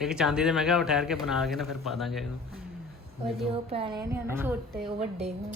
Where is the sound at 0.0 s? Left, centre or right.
Centre.